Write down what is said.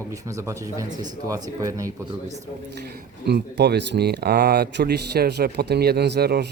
Mogliśmy zobaczyć więcej sytuacji po jednej i po drugiej stronie. Powiedz mi, a czuliście, że po tym 1-0,